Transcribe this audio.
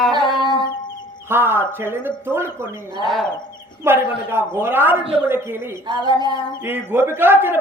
ఆ చెల్లెని తోలుకొని మరి మనగా ఘోరారణ్యములకెళ్ళి ఈ గోపికాచల.